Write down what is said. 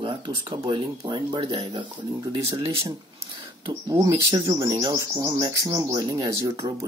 तो उसका boiling point बढ़ जाएगा according to this relation. तो वो मिक्सचर जो बनेगा उसको हम maximum boiling azeotrope.